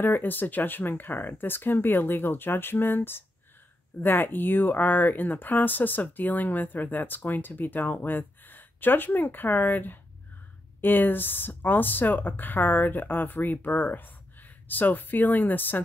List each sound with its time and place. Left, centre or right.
0.0 s speech: left